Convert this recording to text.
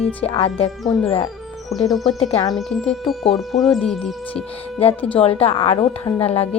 দিয়েছি। আর দেখো বন্ধুরা, ফুলের ওপর থেকে আমি কিন্তু একটু কর্পূরও দিয়ে দিচ্ছি, যাতে জলটা আরও ঠান্ডা লাগে।